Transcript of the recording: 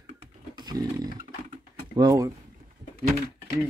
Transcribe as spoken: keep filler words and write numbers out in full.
Okay. Well, you, you.